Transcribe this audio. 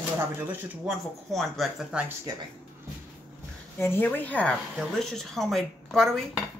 You'll have a delicious, wonderful cornbread for Thanksgiving. And here we have delicious homemade buttery